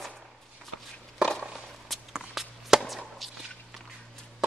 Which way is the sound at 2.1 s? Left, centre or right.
Centre.